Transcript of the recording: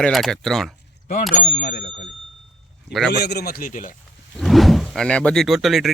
મારેલા છે ત્રણ. ત્રણ રાઉન્ડ મારેલા ખાલી. બરાબર. એગ્રોમાંથી લીધેલા. અને બધી ટોટલી.